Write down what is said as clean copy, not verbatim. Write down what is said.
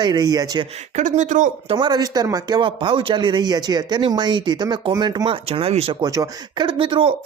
રહ્યા છે. ખેડૂત મિત્રો, તમારા વિસ્તારમાં કેવા ભાવ ચાલી રહ્યા છે તેની માહિતી તમે કોમેન્ટમાં જણાવી શકો છો. ખેડૂત મિત્રો.